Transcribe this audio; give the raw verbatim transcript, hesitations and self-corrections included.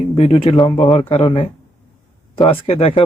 ভিডিওটি লম্বা হওয়ার কারণে। তো আজকে দেখা।